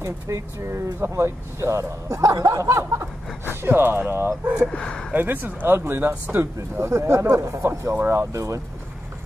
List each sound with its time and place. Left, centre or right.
0.0 s speech: right
4.6 s speech: centre
5.1 s speech: right
7.9 s speech: right